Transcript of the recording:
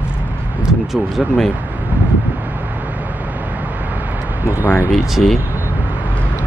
Thân trụ rất mềm. Một vài vị trí.